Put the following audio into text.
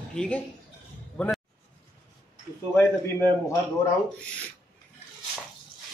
ठीक है, बना। तो गाइस अभी मैं मुँह हाथ धो रहा हूँ।